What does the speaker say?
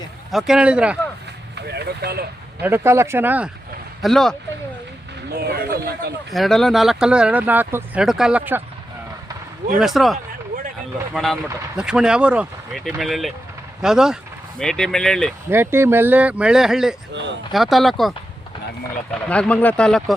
ಅವಕ್ಕೇನು ಹೇಳಿದ್ರ? 2.25 ಲಕ್ಷನಾ? ಅಲ್ಲೋ? ಎರಡಲ್ಲೂ ನಾಲ್ಕಲ್ಲು, ಎರಡು ನಾಲ್ಕು, 2.25 ಲಕ್ಷ. ನಿಮ್ಮ ಹೆಸರು? ಲಕ್ಷ್ಮಣ ಅಂದ್ಬಿಟ್ಟು. ಲಕ್ಷ್ಮಣ್, ಯಾವೂರು? ಮೇಟಿ ಮೆಳ್ಳಳ್ಳಿ. ಯಾವುದು? ಮೇಟಿ ಮೆಳ್ಳಳ್ಳಿ. ಮೇಟಿ ಮೆಳ್ಳೆಹಳ್ಳಿ. ಯಾವ ತಾಲೂಕು? ನಾಗಮಂಗಲ ತಾಲೂಕು. ನಾಗಮಂಗಲ ತಾಲೂಕು.